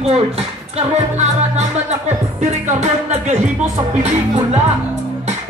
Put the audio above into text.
Records. Karon ara naman ako diri karon nagahimo sa pelikula.